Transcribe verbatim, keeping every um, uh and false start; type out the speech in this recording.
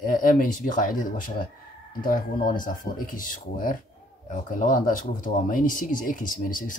A minus b qaacidadeeda uga shaqee. Inta waxay kugu noqonaysaa four x square. Okay, labadan hadaa isku dhufto waa minus six x minus six.